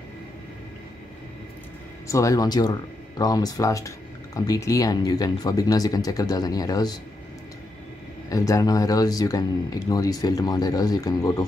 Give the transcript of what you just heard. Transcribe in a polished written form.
So well, once your ROM is flashed completely, and you can, for beginners, you can check if there's any errors. If there are no errors, you can ignore these failed to mount errors. You can go to